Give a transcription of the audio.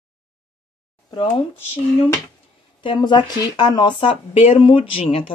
Prontinho. Temos aqui a nossa bermudinha, tá